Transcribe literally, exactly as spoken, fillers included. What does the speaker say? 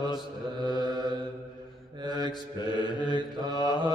Expecta.